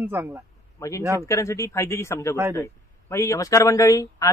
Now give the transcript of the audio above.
चांगला आहे. म्हणजे शेतकऱ्यांसाठी फायद्याची समजा गोष्ट आहे. म्हणजे नमस्कार मंडळी. आज.